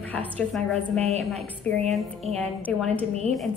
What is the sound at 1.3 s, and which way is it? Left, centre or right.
A woman's voice, centre.